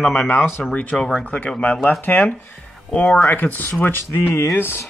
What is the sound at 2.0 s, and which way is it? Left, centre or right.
Speech, left.